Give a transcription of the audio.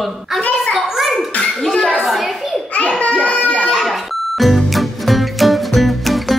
I'm from Scotland. You can get one. Yeah.